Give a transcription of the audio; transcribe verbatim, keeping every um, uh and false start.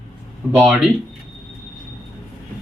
பாடி.